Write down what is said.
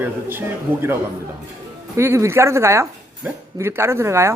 그래서 칠곡이라고 합니다. 여기 밀가루 들어가요? 네? 밀가루 들어가요?